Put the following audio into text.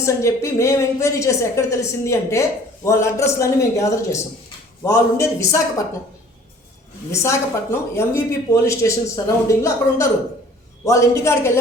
అని చెప్పి మేము ఎంక్వైరీ చేసి ఎక్కడ తెలిసింది అంటే వాళ్ళ అడ్రస్లన్నీ మేము గ్యాదర్ చేసాం. వాళ్ళు ఉండేది విశాఖపట్నం MVP police station సరౌండింగ్లో అక్కడ ఉంటారు. వాళ్ళ ఇంటికాడికి వెళ్ళే.